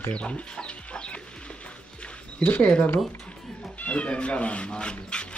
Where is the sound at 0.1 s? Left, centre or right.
Left.